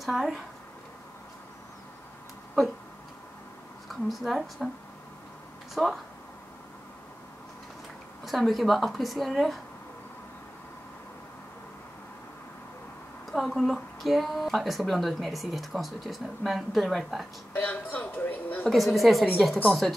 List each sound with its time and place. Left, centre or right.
0.0 s speech: centre
3.9 s speech: centre
5.8 s speech: centre
8.3 s speech: centre
13.3 s speech: centre
17.6 s a sound: left
18.7 s speech: centre